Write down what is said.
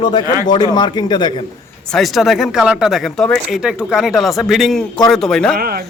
দেখেন, বডির মার্কিংটা দেখেন, সাইজটা দেখেন, কালারটা দেখেন। তবে এটা একটু কানিটাল আছে, ব্রিডিং করে তো ভাই না? হ্যাঁ।